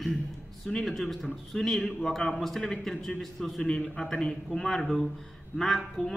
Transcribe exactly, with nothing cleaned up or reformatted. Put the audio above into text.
సునీల్ చూపిస్తాను. సునీల్ ఒక ముసలి వ్యక్తిని చూపిస్తూ సునీల్ అతని కుమారుడు నా కుమారుడు.